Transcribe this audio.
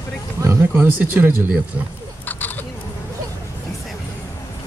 Não, não é quando você tira de letra.